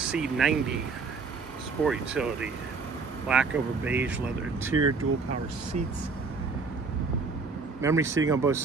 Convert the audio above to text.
XC90 Sport Utility, black over beige leather interior, dual power seats, memory seating on both.